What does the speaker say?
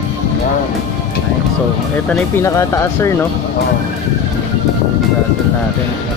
Yan. Ay, so, ito na yung pinakataas, sir, no? Oo. Castle natin.